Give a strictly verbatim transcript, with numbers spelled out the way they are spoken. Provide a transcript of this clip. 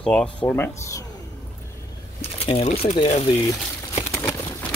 Cloth floor mats. And it looks like they have the